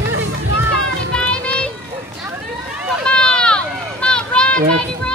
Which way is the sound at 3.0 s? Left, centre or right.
Centre.